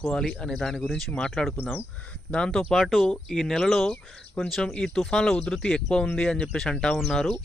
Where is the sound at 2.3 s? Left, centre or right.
Centre.